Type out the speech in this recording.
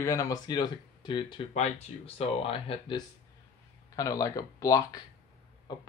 Prevent a mosquito to bite you. So I had this kind of like a block.